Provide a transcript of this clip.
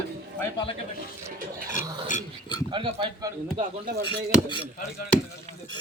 Pipe అలాగే పెట్టు. కడుగా pipe కడుగు. ఎందుకు అకౌంట్లో పడతాయి కదా. కడుగు, కడుగు, కడుగు.